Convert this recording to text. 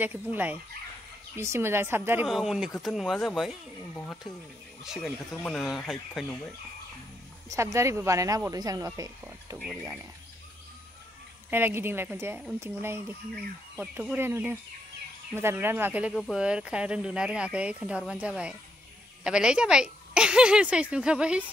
जायाखै बुंलाय, बिसि मोजां साबदारिबो। उननिखौथ' नुवा जाबाय, बहाथो सिगांनिखौथ' माने हाइ फाइ नुबाय। साबदारिबो बानायना होबावदोंसो आं नुवाखै, खथ' बरियानो। नायलाय गिदिंलाय खनसे उनथिंबो नाय देखायनो, खथ' बरिया नुदों। मोजां नुना नुवाखै लोगोफोर, रोंदोंना रोङाखै खोन्थाहरबानो जाबाय। जाबायलै जाबाय, साइस नुखाबाय।